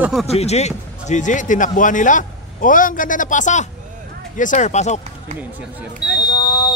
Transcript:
GG, GG, tinakbuhan nila. Oh, ang ganda na pasa. Yes sir, pasok. Sino yun? 0-0.